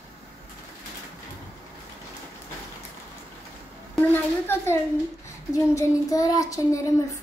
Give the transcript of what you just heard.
Con un aiuto di un genitore accenderemo il fuoco.